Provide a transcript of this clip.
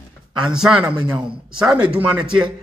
Ansa na manya wɔn. Saa na adwuma no teɛ.